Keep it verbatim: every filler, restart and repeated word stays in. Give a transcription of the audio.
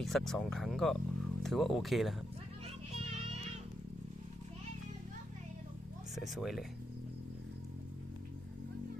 อีกสักสองครั้งก็ถือว่าโอเคแล้วครับ สวยๆเลย